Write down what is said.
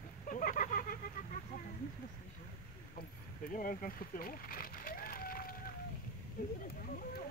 Komm, wir gehen mal ganz, ganz kurz hier hoch.